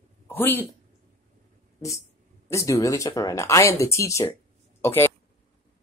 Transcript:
Who do you... This dude really tripping right now. I am the teacher, okay?